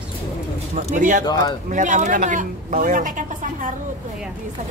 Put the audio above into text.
Melihat Ameena makin bawel. Menyampaikan pesan haru tuh ya.